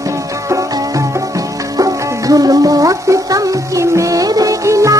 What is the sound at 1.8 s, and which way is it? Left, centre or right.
Music, right.